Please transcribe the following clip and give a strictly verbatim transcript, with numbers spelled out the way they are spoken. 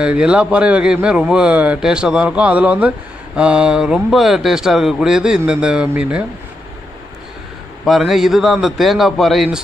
எல்லா பாறை வகையுமே ரொம்ப டேஸ்ட்டாக தான் இருக்கும். அதில் வந்து ரொம்ப டேஸ்ட்டாக இருக்கக்கூடியது இந்த இந்த மீன். பாருங்கள், இதுதான் அந்த தேங்காய் பாறைன்னு.